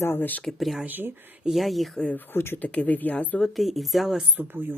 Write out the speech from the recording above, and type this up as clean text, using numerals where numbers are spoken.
Залишки пряжі, я їх хочу таки вив'язувати і взяла з собою.